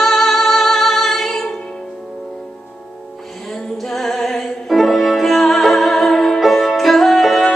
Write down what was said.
And I think I'm